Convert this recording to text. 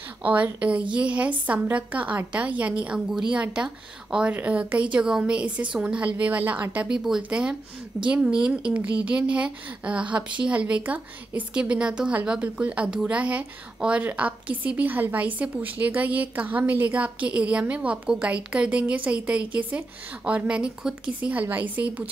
और ये है समरक का आटा यानी अंगूरी आटा, और कई जगहों में इसे सोन हलवे वाला आटा भी बोलते हैं। ये मेन इंग्रेडिएंट है हबशी हलवे का। इसके बिना तो हलवा बिल्कुल अधूरा है। और आप किसी भी हलवाई से पूछ लीजिएगा ये कहाँ मिलेगा आपके एरिया में, वो आपको गाइड कर देंगे सही तरीके से। और मैंने खुद किसी हलवाई से ही पूछा।